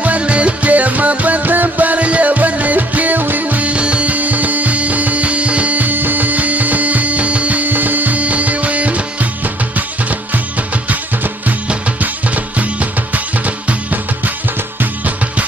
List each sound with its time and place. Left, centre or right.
0.0 s music: right
14.8 s music: right